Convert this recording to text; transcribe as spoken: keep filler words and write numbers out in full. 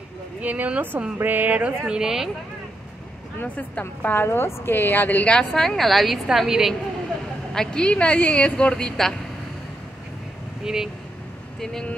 Tiene unos sombreros, miren, unos estampados que adelgazan a la vista, miren. Aquí nadie es gordita. Miren, tienen.